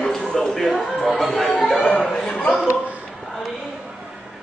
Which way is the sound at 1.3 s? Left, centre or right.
Left.